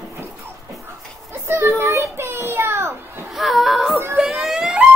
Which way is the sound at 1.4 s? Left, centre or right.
Right.